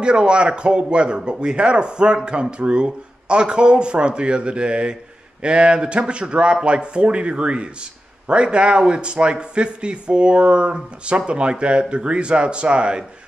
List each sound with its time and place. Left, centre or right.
0.0 s speech: centre